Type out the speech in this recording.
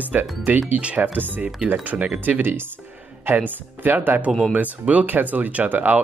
That they each have the same electronegativities. Hence, their dipole moments will cancel each other out.